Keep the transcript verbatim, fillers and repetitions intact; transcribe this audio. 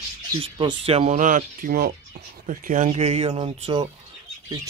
Ci spostiamo un attimo perché anche io non so se